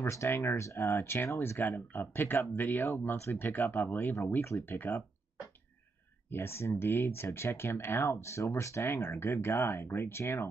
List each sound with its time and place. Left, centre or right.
0.0 s speech: left
1.6 s speech: left
4.3 s speech: left
4.7 s speech: left
6.3 s speech: left